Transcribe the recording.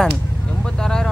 86,000.